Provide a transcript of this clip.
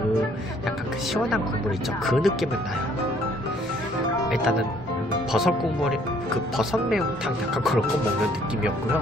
약간 그 시원한 국물 있죠. 그 느낌은 나요. 일단은 버섯 국물이 그 버섯 매운탕 약간 그런 거 먹는 느낌이었고요.